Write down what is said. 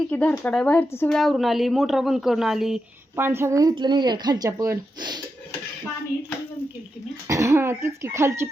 की धार काढाय बाहेरचं सगळं आवरून आली, मोटर बंद करून आली, पाणी सगळं इथलं नेलं खालच्या पण. पाणी इथलं बंद केलं मी. हा, तीच की खालची.